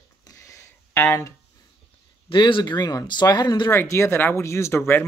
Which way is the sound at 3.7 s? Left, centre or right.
Left.